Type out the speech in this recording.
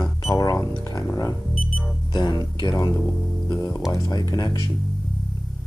Power on the camera, then get on the Wi-Fi connection.